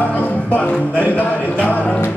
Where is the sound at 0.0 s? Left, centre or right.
Left.